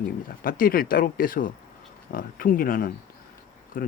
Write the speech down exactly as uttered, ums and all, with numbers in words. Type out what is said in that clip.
입니다. 배터리를 따로 빼서 어, 충전하는 그런.